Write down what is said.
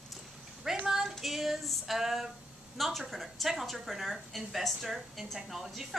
Raymond is an entrepreneur, tech entrepreneur, investor in technology.